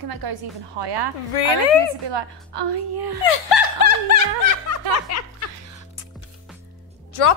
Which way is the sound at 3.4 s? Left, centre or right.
Left.